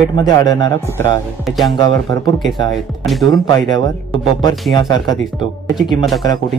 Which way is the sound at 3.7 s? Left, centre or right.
Centre.